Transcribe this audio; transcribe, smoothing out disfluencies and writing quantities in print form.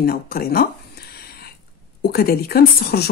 وقرينا، وكذلك نستخرجوا.